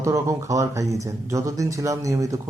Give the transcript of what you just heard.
রকম খাবার খাইয়েছেন। যতদিন ছিলাম নিয়মিত।